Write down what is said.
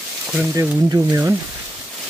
그런데 운 좋으면.